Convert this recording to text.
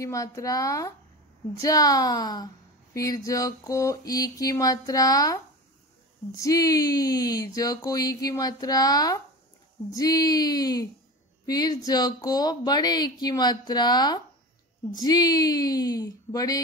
की मात्रा जा, फिर ज को ई की मात्रा जी, ज को ई की मात्रा जी, फिर ज को बड़े ई की मात्रा जी, बड़े।